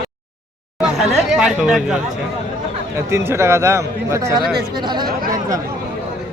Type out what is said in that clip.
সবুজ বাচ্চা। 300 টাকা দাম বাচ্চাটা।